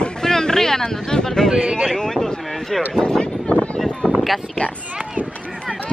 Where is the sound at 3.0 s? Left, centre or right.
Left.